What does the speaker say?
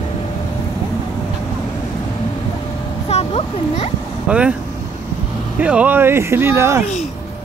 Sa boeken, ne? Hoi. Hoi, Lila.